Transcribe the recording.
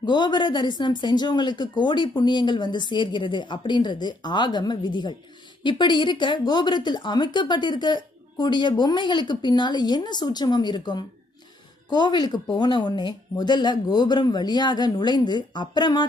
கோபுர தரிசனம் செஞ்சவங்களுக்கு கோடி புண்ணியங்கள் வந்து சேர்கிறது அப்படின்றது ஆகம விதிகள். இப்படி இருக்க கோபுரத்தில் அமைக்கப்பட்டிருக்க கூடிய பொம்மைகளுக்கு பின்னால என்ன சூட்சமம் இருக்கும்? கோவிலுக்கு போன உடனே முதல்ல கோபுரம் வழியாக நுழைந்து அப்புறமா